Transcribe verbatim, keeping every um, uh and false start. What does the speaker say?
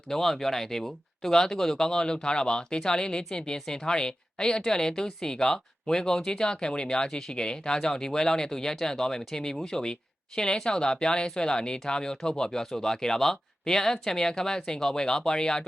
လုံးဝမပြောနိုင်သေးဘူး။သူကသူ့ကိုယ်သူကောင်းကောင်းလုပ်ထားတာပါ။သေချာလေးလေ့ကျင့်ပြင်ဆင်ထားတယ်။အဲ့ဒီအတွက်လည်းသူ့ဆီကငွေကုန်ကြေးကျခံမှုတွေအများကြီးရှိခဲ့တယ်။ဒါကြောင့်ဒီပွဲလောက်နဲ့သူရပ်တန့်သွားမယ်မထင်မိဘူးဆိုပြီးရှင်လဲလျှောက်တာပြားလဲဆွဲတာအနေထားမျိုးထုတ်ဖော်ပြောဆိုသွားခဲ့တာပါ။ B M F ချန်ပီယံခါးပတ်စိန်ခေါ်ပွဲကပွာရီယာ။